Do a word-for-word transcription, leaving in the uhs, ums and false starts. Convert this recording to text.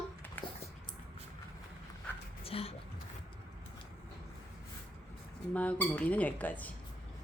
자, 엄마하고 놀이는 여기까지.